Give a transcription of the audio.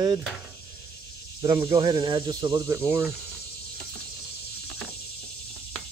But I'm gonna go ahead and add just a little bit more.